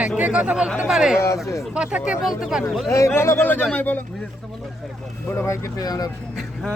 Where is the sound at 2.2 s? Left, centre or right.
Centre.